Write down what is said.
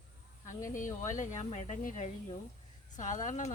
അങ്ങനെ ഈ ഓല ഞാൻ മെടഞ്ഞു കഴിഞ്ഞു. സാധാരണ.